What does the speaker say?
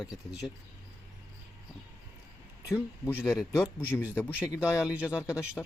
Hareket edecek. Tüm bujileri, 4 bujimizi de bu şekilde ayarlayacağız arkadaşlar.